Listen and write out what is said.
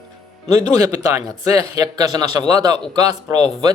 Ну і друге питання — це, як каже наша влада, указ про введення.